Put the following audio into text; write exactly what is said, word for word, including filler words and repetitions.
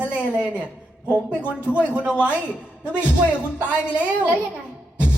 ทะเลเลยเนี่ย ผมเป็นคนช่วยคุณเอาไว้ ถ้าไม่ช่วยคุณตายไปแล้ว แล้วยังไง